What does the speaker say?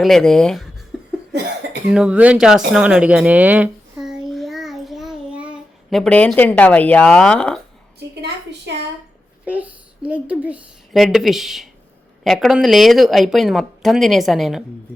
లేదే, నువ్వేం చేస్తున్నావు అని అడిగానే. నువ్వు ఇప్పుడు ఏం తింటావయ్యా? చికెనా, ఫిషా? Fish, red fish. Red fish ఎక్కడుంది? లేదు, అయిపోయింది, మొత్తం తినేసా నేను.